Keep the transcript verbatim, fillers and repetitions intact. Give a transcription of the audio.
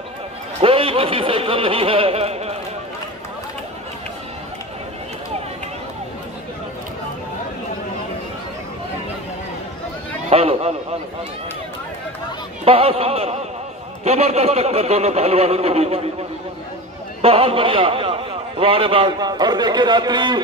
कोई किसी से कम नहीं है। हेलो, बहुत सुंदर जबरदस्त टक्कर दोनों पहलवानों के बीच, बहुत बढ़िया, वाह बात। और देखिए रात्रि।